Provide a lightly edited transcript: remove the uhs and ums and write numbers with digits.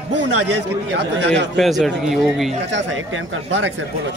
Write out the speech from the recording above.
बहुत नाजायज की। एक 65 की हो गई। चाचा सा एक टाइम का 12 सेर बोलो।